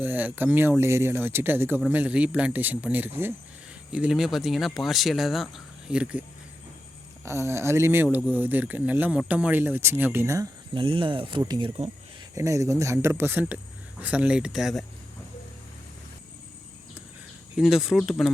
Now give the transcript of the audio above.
கம்மியாக உள்ள ஏரியாவில் வச்சுட்டு அதுக்கப்புறமே ரீபிளான்டேஷன் பண்ணியிருக்கு. இதுலேயுமே பார்த்திங்கன்னா பார்ஷியலாக தான் இருக்குது. அதுலேயுமே இவ்வளோ இது இருக்குது. நல்லா மொட்டை மாடியில் வச்சிங்க அப்படின்னா நல்ல ஃப்ரூட்டிங் இருக்கும். ஏன்னா இதுக்கு வந்து 100% சன்லைட் தேவை. இந்த ஃப்ரூட் இப்போ நம்ம.